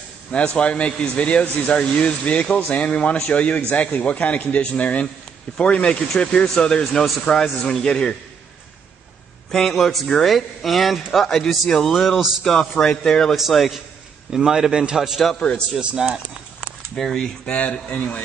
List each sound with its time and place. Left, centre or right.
0.6 s speech: left
9.5 s a man's voice: centre
13.3 s a man's voice: centre
14.3 s a man's voice: centre
17.0 s speech: centre
17.5 s speech: left